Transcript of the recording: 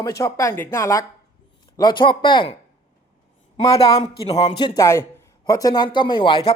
ไม่ชอบแป้งเด็กน่ารัก เราชอบแป้ง มาดามกลิ่นหอมชื่นใจ เพราะฉะนั้นก็ไม่ไหวครับ